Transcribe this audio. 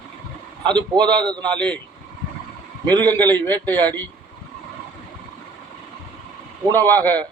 அது போதாததினாலே மிருகங்களை வேட்டையாடி உணவாக.